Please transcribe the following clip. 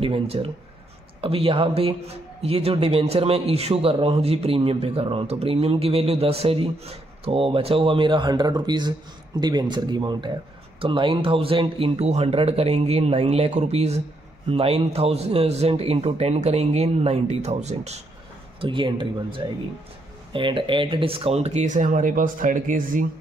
Debenture. अब यहाँ पे ये जो डिबेंचर मैं इशू कर रहा हूँ जी प्रीमियम पे कर रहा हूँ, तो प्रीमियम की वैल्यू 10 है जी, तो बचा हुआ मेरा 100 रुपीज़ डिबेंचर की अमाउंट है। तो 9,000 इंटू 100 करेंगे 9 लाख रुपीज़, 9,000 इंटू 10 करेंगे 90,000, तो ये एंट्री बन जाएगी। And at discount case है हमारे पास थर्ड केस जी।